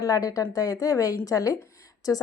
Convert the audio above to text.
ఆడేటంత అయితే వేయించాలి. చూసారు.